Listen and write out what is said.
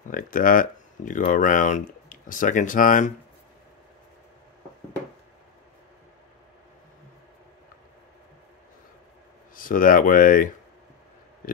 Like that. You go around a second time. So that way it